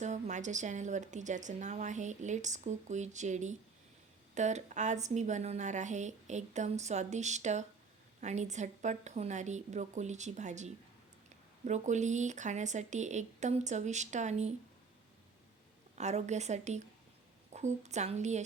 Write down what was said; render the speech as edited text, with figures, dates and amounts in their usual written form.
माझ्या चॅनलवरती, ज्याचं नाव आहे let's cook with JD. तर आज मी बनवणार आहे एकदम स्वादिष्ट आणि झटपट होणारी ब्रोकोलीची भाजी. ब्रोकोली ही खाण्यासाठी एकदम चविष्ट आणि आरोग्यासाठी खूप चांगली.